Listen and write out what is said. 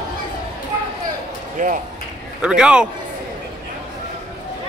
Yeah. There we go.